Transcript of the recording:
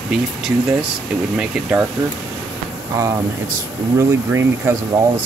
Beef to this, it would make it darker. It's really green because of all the